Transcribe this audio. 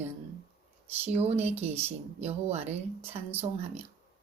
시온에 계신 여호와를 찬송하며.